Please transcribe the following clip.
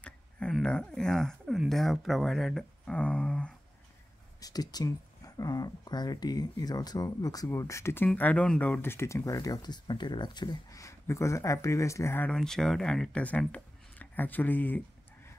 And yeah, they have provided stitching quality is also looks good. Stitching, I don't doubt the stitching quality of this material actually, because I previously had one shirt and it doesn't actually